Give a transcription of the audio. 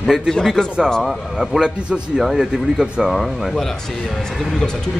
Il a été voulu comme ça, hein. Pour la piste aussi, hein, il a été voulu comme ça. Hein, ouais. Voilà, ça a été voulu comme ça. Tout.